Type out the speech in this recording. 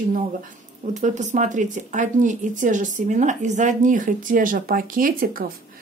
Много. Вот вы посмотрите, одни и те же семена из одних и тех же пакетиков.